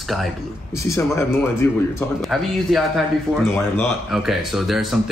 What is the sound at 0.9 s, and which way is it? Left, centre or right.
Speech, centre.